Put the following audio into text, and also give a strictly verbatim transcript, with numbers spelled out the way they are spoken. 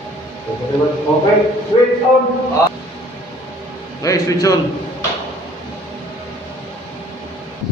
Okay, switch on. Okay, switch on.